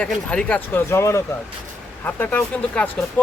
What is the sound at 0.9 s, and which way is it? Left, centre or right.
Speech, left.